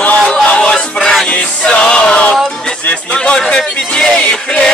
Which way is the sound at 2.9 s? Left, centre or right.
Left.